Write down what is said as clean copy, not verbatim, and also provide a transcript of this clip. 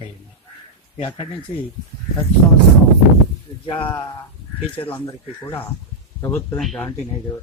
అయింది. అక్కడి నుంచి ప్రతి సంవత్సరం విద్యా టీచర్లందరికీ కూడా ప్రభుత్వమే గ్రాంట్.